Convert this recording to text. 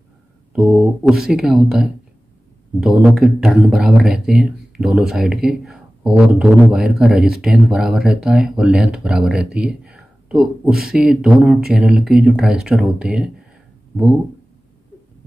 तो उससे क्या होता है, दोनों के टर्न बराबर रहते हैं दोनों साइड के, और दोनों वायर का रेजिस्टेंस बराबर रहता है और लेंथ बराबर रहती है। तो उससे दोनों चैनल के जो ट्रांजिस्टर होते हैं वो।